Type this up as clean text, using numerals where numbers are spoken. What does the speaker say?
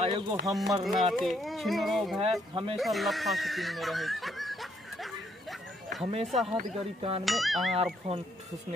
एगो हमर नाते छिनरो भाई हमेशा लफा शूटिंग में रहै छै, हमेशा हाथ गड़ी कान में आर फोन ठुसने।